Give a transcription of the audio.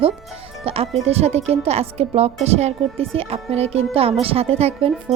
হোক, তো আপনাদের সাথে কিন্তু আজকে ব্লগটা শেয়ার করতেছি, আপনারা কিন্তু আমার সাথে থাকবেন।